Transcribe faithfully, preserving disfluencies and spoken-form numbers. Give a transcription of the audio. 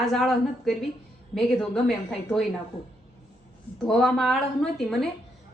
આજ આળસ નથી કરવી. મેં કીધું ગમે એમ થાય ધોઈ નાખું. ધોવામાં આળસ નહોતી મને.